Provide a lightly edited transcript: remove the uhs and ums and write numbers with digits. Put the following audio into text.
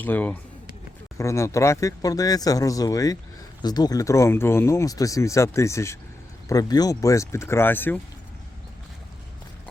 Можливо. Renault Trafic продається, грузовий з 2-літровим двигуном, 170 тисяч пробігу, без підкрасів.